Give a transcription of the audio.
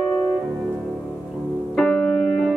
(no speech)